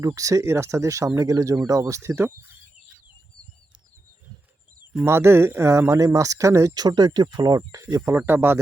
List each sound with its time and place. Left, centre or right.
0.0 s speech: right
5.0 s speech: right
6.7 s speech: right
8.3 s speech: right